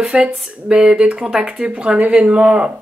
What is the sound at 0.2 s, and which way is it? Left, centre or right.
Speech, right.